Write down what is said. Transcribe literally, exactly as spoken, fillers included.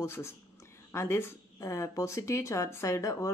Forces and this uh, positive charge side or.